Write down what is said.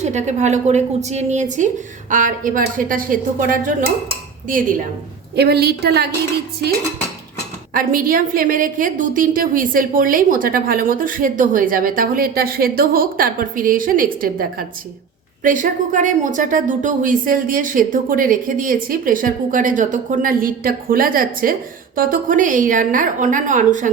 সেটাকে ভালো করে কুচিয়ে নিয়েছি। আর এবার সেটা সেদ্ধ করার জন্য দিয়ে দিলাম। এবার লিডটা লাগিয়ে দিচ্ছি। আর মিডিয়াম ফ্লেমে রেখে 2-3টে হুইসেল পড়লেই মোচাটা ভালো মতো সেদ্ধ হয়ে যাবে। তাহলে এটা সেদ্ধ হোক, তারপর ফিরে এসে নেক্সট স্টেপ দেখাচ্ছি। প্রেশার কুকারে মোচাটা দুটো হুইসেল দিয়ে সেদ্ধ করে রেখে দিয়েছি। প্রেশার কুকারে যতক্ষণ না লিডটা খোলা যাচ্ছে ততক্ষণে এই রান্নার অন্যান্য আনুষঙ্গিক।